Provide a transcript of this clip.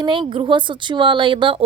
ಗೃಹ ಸಚಿವಾಲಯದ.